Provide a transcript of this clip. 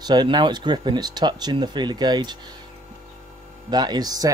So now it's gripping, it's touching the feeler gauge. That is set.